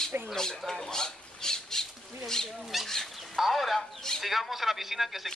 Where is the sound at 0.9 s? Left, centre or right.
Left.